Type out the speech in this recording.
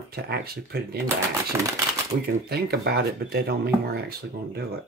To actually put it into action. We can think about it, but that don't mean we're actually going to do it.